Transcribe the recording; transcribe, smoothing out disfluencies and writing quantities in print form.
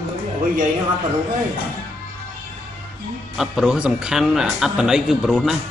អូយយាយហ្នឹងអត់ព្រោះទេ អត់ព្រោះសំខាន់អត្តន័យគឺព្រោះណាស់។